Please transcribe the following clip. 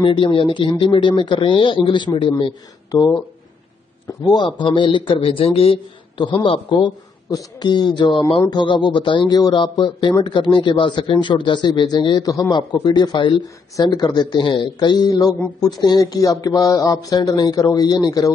Medium यानी कि Hindi medium में कर रहे हैं या इंग्लिश मीडियम में, तो वो आप हमें लिख कर भेजेंगे तो हम आपको उसकी जो अमाउंट होगा वो बताएंगे। और आप पेमेंट करने के बाद स्क्रीनशॉट जैसे ही भेजेंगे तो हम आपको PDF file send कर देते हैं। कई लोग पूछते हैं कि आपके पास आप सेंड नहीं करोगे, ये नहीं करोगे।